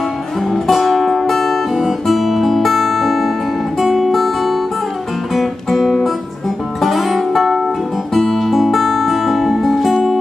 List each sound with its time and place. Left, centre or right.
0.7 s music: centre
3.8 s guitar: centre
6.8 s music: centre